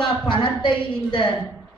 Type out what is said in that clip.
பணத்தை இந்த